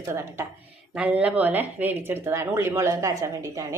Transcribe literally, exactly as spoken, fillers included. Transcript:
എടുത്തതാണ് കേട്ടോ. നല്ല പോലെ വേവിച്ചെടുത്തതാണ്. ഉള്ളിമുളക് കാച്ചാൻ വേണ്ടിയിട്ടാണ്.